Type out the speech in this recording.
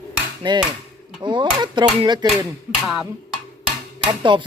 นี่ โอ้ ตรงเหลือเกิน ถามคำตอบ